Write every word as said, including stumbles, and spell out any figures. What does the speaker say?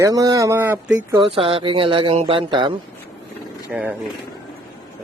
Yan mga, mga update ko sa aking alagang bantam. Yan.